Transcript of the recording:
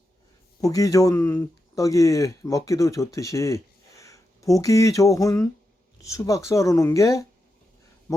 보기 좋은 떡이 먹기도 좋듯이 보기 좋은 수박 썰어 놓은 게.